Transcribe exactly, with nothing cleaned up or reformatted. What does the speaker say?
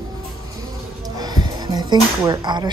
And I think we're out of